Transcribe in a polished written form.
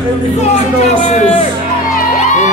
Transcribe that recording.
Fools and Horses.